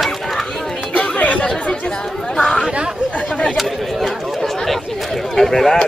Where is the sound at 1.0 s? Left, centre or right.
Left.